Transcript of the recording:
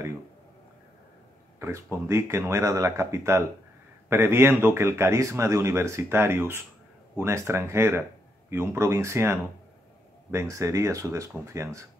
Respondí que no era de la capital, previendo que el carisma de universitarios, una extranjera y un provinciano, vencería su desconfianza.